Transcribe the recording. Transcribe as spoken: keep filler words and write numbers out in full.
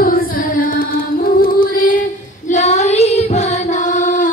सलाम हुरे लाई बना।